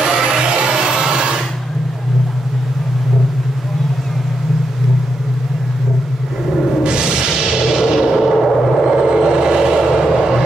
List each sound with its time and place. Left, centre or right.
0.0 s music: centre
6.8 s music: right